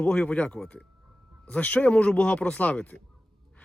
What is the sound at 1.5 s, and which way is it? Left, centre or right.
Speech, left.